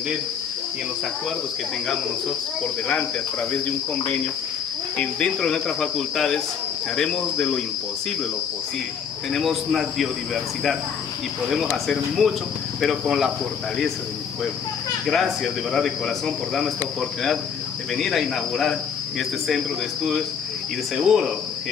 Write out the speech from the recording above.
Y en los acuerdos que tengamos nosotros por delante a través de un convenio, dentro de nuestras facultades haremos de lo imposible lo posible. Tenemos una biodiversidad y podemos hacer mucho, pero con la fortaleza de mi pueblo. Gracias de verdad de corazón por darme esta oportunidad de venir a inaugurar este centro de estudios y de seguro.